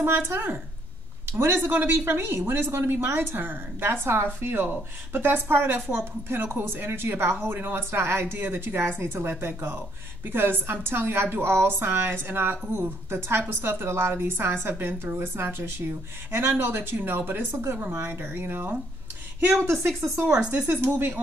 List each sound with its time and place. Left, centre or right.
0.3 s a woman's voice: right
20.5 s a woman's voice: right